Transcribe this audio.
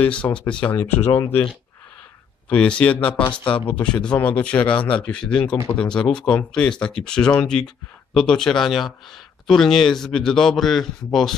Są specjalnie przyrządy. Tu jest jedna pasta, bo to się dwoma dociera, najpierw jedynką, potem zerówką. Tu jest taki przyrządzik do docierania, który nie jest zbyt dobry, bo